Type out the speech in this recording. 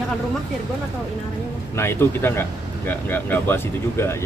Rumah Virgoun atau Inaranya? Nah itu kita nggak bahas itu juga.